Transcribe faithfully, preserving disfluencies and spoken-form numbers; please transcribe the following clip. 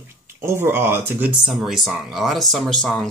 Overall, it's a good summery song. A lot of summer songs.